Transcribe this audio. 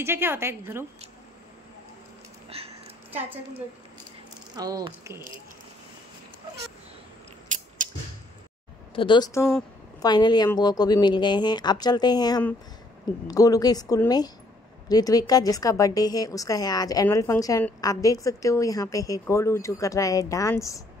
क्या होता है ध्रुव? चाचा का बेटा। ओके। तो दोस्तों फाइनली हम बुआ को भी मिल गए हैं। अब चलते हैं हम गोलू के स्कूल में, ऋत्विक का जिसका बर्थडे है उसका है आज एनुअल फंक्शन। आप देख सकते हो यहाँ पे है गोलू जो कर रहा है डांस।